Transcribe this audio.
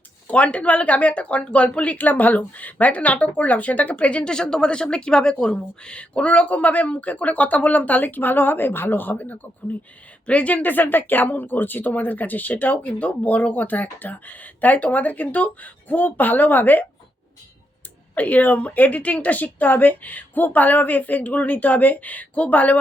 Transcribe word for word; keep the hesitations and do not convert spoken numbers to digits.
Content ভালো কি, আমি একটা গল্প লিখলাম ভালো বা একটা নাটক করলাম, সেটাকে প্রেজেন্টেশন তোমাদের সামনে কীভাবে করব? কোনো রকমভাবে মুখে করে কথা বললাম, তাহলে কি ভালো হবে? ভালো হবে না কখনোই। প্রেজেন্টেশনটা কেমন করছি তোমাদের কাছে সেটাও কিন্তু বড় কথা একটা। তাই তোমাদের কিন্তু খুব ভালোভাবে এডিটিংটা শিখতে হবে, খুব ভালোভাবে এফেক্টগুলো নিতে হবে, খুব ভালোভাবে।